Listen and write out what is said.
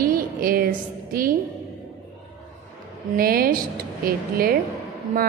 EST, nest એટલે.